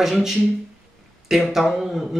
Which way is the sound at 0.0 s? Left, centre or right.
Centre.